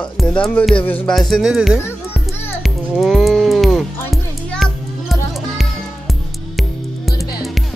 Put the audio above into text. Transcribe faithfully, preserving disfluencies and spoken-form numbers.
Neden böyle yapıyorsun? Ben size ne dedim? Hmm. Anne. Bunları beğendim.